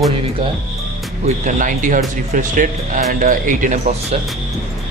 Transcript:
Yureka है with 90 Hz refresh rate and 8 nm processor.